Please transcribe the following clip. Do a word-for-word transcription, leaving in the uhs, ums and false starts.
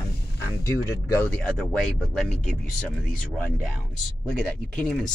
I'm, I'm due to go the other way, but let me give you some of these rundowns. Look at that. You can't even